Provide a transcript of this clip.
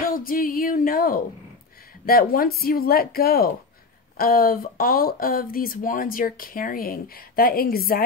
Little do you know that once you let go of all of these wands you're carrying, that anxiety.